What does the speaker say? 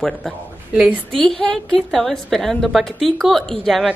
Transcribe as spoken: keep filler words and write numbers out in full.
Puerta. Les dije que estaba esperando paquetico y ya me